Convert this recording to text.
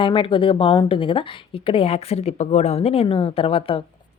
Climate కొద్దిగా బాగుంటుంది కదా. ఇక్కడ యాక్సరి తిప్ప కూడా ఉంది. నేను తర్వాత.